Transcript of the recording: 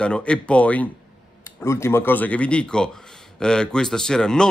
E poi l'ultima cosa che vi dico, questa sera non